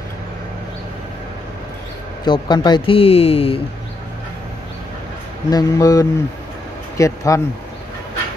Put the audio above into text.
จบกันไปที่ 17,000